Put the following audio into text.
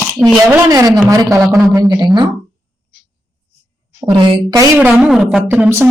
இது எவ்வளவு நேரம் இந்த மாதிரி கலக்கணும் அப்படின்னு கேட்டீங்கன்னா, ஒரு கை விடாம ஒரு 10 நிமிஷம்.